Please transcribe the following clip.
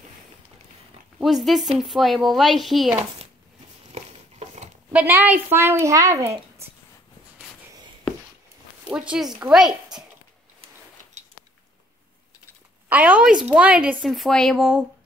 Was this inflatable right here. But now I finally have it, which is great. I always wanted this inflatable.